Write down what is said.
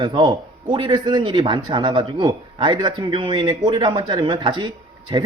꼬리를 쓰는 일이 많지 않아가지고 아이들 같은 경우에는 꼬리를 한번 자르면 다시 재생